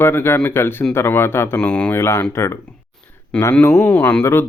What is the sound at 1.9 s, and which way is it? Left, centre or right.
Speech, left.